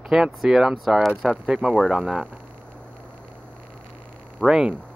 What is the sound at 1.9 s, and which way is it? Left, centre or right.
Speech, right.